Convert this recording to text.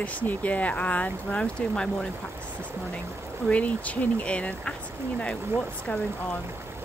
This new year, and when I was doing my morning practice this morning, really tuning in and asking, you know, what's going on?